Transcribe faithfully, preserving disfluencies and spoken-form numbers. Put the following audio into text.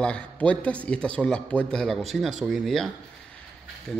Las puertas, y estas son las puertas de la cocina, eso viene ya.